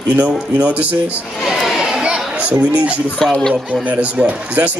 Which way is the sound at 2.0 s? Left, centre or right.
Right.